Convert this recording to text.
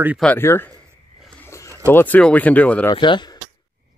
Birdie putt here. But let's see what we can do with it, okay?